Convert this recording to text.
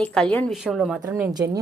కళ్యాణ్ విషయంలో మాత్రం నేను జెన్యున్.